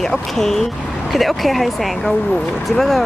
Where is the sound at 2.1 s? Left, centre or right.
Left.